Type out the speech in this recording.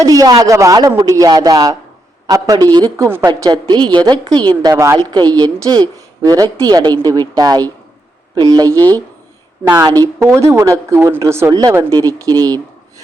நிம்மதியாக வாழ முடியாதா? அப்படி இருக்கும் பட்சத்தில் எதற்கு இந்த வாழ்க்கை என்று விரக்தி அடைந்து விட்டாய். பிள்ளையே, நான் இப்போது உனக்கு ஒன்று சொல்ல வந்திருக்கிறேன்.